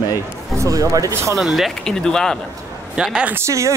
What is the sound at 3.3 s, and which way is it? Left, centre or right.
Speech, right.